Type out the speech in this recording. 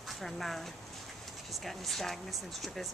From she's got nystagmus and strabismus.